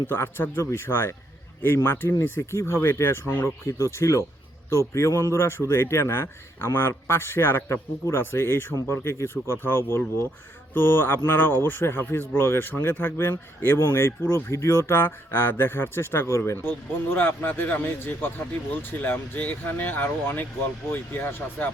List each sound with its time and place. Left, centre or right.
0.1 s a man's voice: left